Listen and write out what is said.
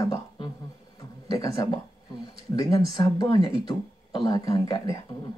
Sabar. Dia akan sabar. Dengan sabarnya itu, Allah akan angkat dia.